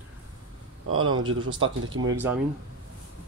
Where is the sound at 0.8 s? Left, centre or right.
Right.